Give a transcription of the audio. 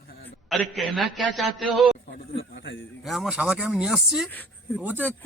अरे कहना क्या चाहते हो? হ্যাঁ, আমার শালাকে আমি নিয়ে আসছি। ও বলছে।